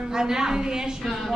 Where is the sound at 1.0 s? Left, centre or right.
Centre.